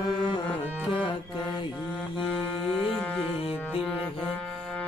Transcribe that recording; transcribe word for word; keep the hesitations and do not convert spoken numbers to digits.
क्या कहिए, ये दिल है।